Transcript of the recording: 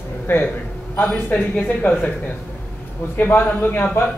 Favourite. अब इस तरीके से कर सकते हैं इसको। उसके बाद हम लोग यहाँ पर।